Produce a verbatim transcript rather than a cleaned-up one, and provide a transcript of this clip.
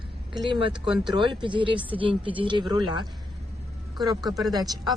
Клімат-контроль, підігрів сидінь, підігрів руля, коробка передач.